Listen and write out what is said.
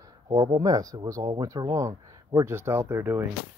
Horrible mess. It was all winter long. We're just out there doing